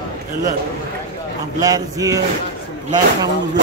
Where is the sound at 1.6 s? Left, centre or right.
Centre.